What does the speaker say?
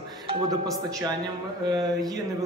Водопостачанням. Є невеликі.